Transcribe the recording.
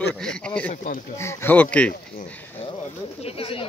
أنا صيفط لك. OK.